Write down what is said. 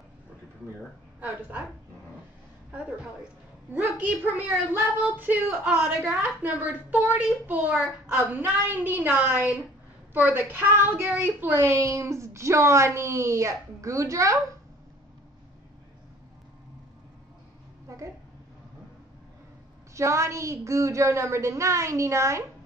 Rookie Premier. Oh, just that? Mm-hmm. I thought there were colors. Rookie Premier Level 2 autograph, numbered 44 of 99 for the Calgary Flames, Johnny Gaudreau. Is that good? Mm-hmm. Johnny Gaudreau, numbered to 99.